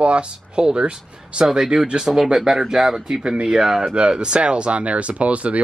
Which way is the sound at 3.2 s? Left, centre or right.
Right.